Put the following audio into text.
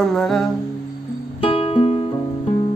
Onlara.